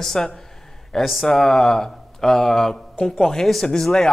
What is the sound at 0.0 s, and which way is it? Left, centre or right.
Speech, centre.